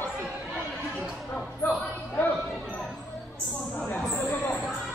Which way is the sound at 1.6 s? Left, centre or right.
Left.